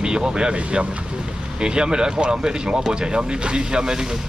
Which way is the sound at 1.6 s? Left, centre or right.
Right.